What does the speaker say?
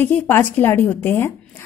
देखिए 5 खिलाड़ी होते हैं।